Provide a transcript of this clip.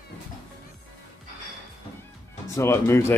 It's not like the moon's